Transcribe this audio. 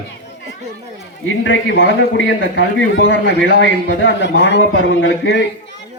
இன்றைக்கு வழங்கக்கூடிய இந்த கல்வி உபகரண விழா என்பது அந்த மாணவ பருவங்களுக்கு.